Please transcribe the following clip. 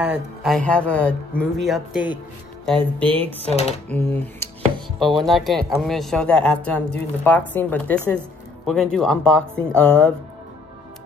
I have a movie update that is big, so, but we're not gonna, I'm gonna show that after I'm doing the boxing, but this is, we're gonna do unboxing of